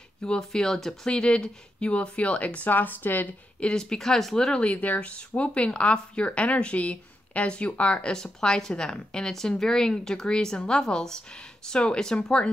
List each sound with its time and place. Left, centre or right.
0.2 s a woman's voice: centre
1.0 s speech: centre; by 3.3 s left
3.7 s a woman's voice: centre
4.5 s speech: centre
4.7 s a woman's voice: left